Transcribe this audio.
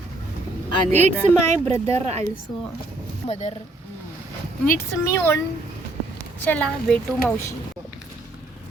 आणि It's my brother also mother. It's me own. चला, भेटू मावशी.